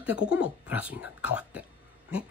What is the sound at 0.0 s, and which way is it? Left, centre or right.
Speech, centre.